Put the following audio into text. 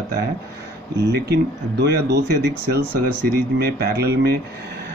है, लेकिन दो या दो से अधिक सेल्स अगर सीरीज में पैरेलल में।